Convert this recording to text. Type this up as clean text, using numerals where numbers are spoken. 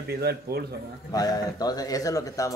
Olvidó el pulso, ¿no? Vaya, entonces eso es lo que estamos.